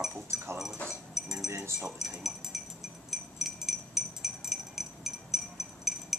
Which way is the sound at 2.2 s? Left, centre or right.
Centre.